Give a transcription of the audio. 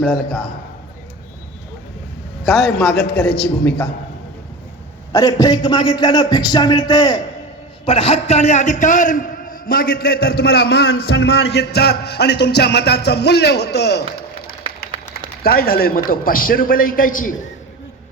मिळेल का? काय मागत करायची भूमिका? अरे, भीक मागितल्यानं भिक्षा मिळते, पण हक्क आणि अधिकार मागितले तर तुम्हाला मान, सन्मान, इज्जत आणि तुमच्या मताचं मूल्य होतं. काय झालंय? मत 500 रुपयाला विकायची.